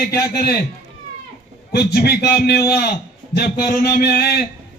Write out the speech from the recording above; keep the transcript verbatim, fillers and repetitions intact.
क्या करे? कुछ भी काम नहीं हुआ। जब कोरोना में आए।